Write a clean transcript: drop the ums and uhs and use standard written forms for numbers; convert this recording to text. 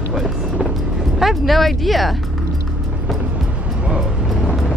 Place? I have no idea. Whoa.